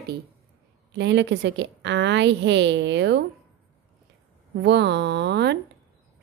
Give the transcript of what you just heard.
એટલે અહીં લખી શકીએ, I have one.